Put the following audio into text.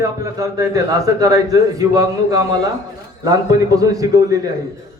आपल्याला करता येतील असं करायचं, ही वागणूक आम्हाला लहानपणीपासून शिकवलेली आहे.